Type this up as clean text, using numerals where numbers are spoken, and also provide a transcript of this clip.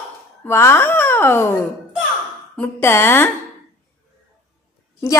Wow, முட்டை. இங்க.